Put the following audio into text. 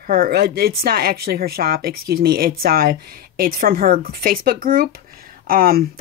It's not actually her shop, excuse me. It's from her Facebook group. The